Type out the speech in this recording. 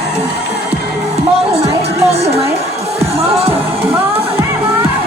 มองอยู่ไหมมองอยู่ไหม มอง มองแม่มอง